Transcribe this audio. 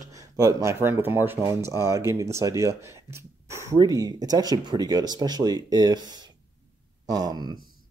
But my friend with the marshmallows gave me this idea. It's actually pretty good, especially if